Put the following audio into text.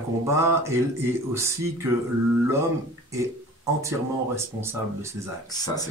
Combat et aussi que l'homme est entièrement responsable de ses actes. Ça, c'est